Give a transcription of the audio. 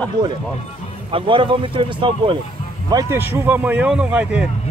Bolha. Agora vamos entrevistar o Bolha. Vai ter chuva amanhã ou não vai ter?